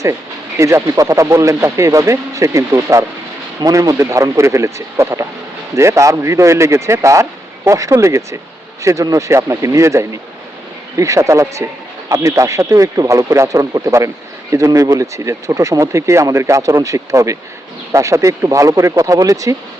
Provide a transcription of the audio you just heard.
এই যে আপনি কথাটা বললেন তাকে এভাবে, সে কিন্তু তার মনের মধ্যে ধারণ করে ফেলেছে কথাটা, যে তার হৃদয়ে লেগেছে, তার কষ্ট লেগেছে, সেজন্য সে আপনাকে নিয়ে যায়নি। রিক্সা চালাচ্ছে, আপনি তার সাথেও একটু ভালো করে আচরণ করতে পারেন। এজন্যই বলেছি যে ছোট সময় থেকেই আমাদেরকে আচরণ শিখতে হবে। তার সাথে একটু ভালো করে কথা বলেছি।